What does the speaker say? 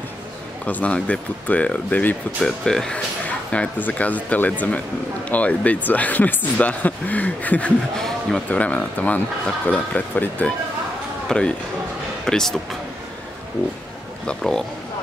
Ko zna gde putuje, gde vi putujete, nemojte zakazati let za ovaj date za mesec dana. Imate vremena taman, tako da pretvorite prvi pristup u zapravo.